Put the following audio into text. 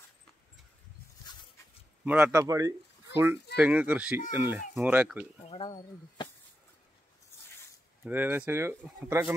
നമ്മുടെ അട്ടപ്പാടി ഫുൾ തെങ്ങ് കൃഷി അല്ലേ, 100 ഏക്കർ. ഇത് ഏകദേശം ഒരു എത്ര?